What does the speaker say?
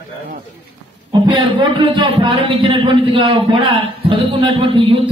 36 కోట్లతో ప్రారంభించినటువంటిదిగా కూడా చదువుకున్నటువంటి యూత్.